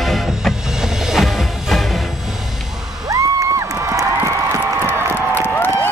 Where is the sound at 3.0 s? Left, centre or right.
Right.